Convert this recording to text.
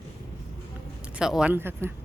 สะออนคักนะ